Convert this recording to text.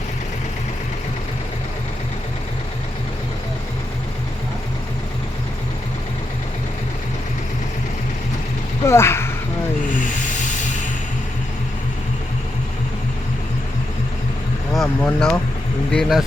Ay. Ah, mo na oh. Hindi na.